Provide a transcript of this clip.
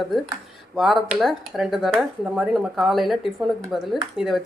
அது வாரத்தில் 2 தடவை இந்த மாதிரி நம்ம காலையில் டிஃபனுக்கு பதில் இதை வச்சு.